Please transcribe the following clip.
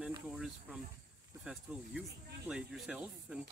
Mentors from the festival you've played yourself, and.